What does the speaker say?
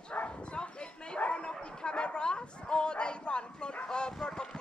So they play front of the cameras or they run front of the